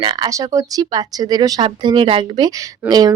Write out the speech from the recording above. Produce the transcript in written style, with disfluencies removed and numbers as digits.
আশা করছি বাচ্চাদেরও সাবধানে রাখবে।